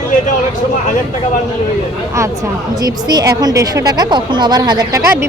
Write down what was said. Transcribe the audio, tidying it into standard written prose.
এটা অনেক সময় 1000 টাকা বান্ডিল হয়ে যায়। আচ্ছা, জিপসি এখন 150 টাকা, কখনো আবার 1000 টাকা।